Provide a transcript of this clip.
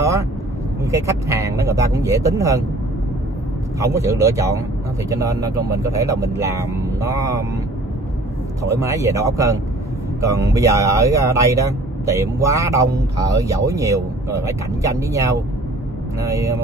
Đó, cái khách hàng đó người ta cũng dễ tính hơn, không có sự lựa chọn. Thì cho nên con mình có thể là mình làm nó thoải mái về đầu óc hơn. Còn bây giờ ở đây đó, tiệm quá đông, thợ giỏi nhiều, rồi phải cạnh tranh với nhau.